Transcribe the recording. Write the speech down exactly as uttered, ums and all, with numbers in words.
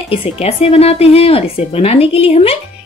इसे कैसे बनाते हैं और इसे बनाने के लिए हमें।